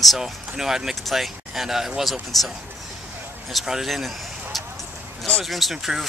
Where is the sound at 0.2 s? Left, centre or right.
Centre.